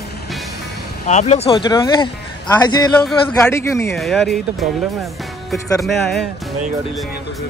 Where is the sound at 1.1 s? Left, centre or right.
Left; by 4.3 s centre.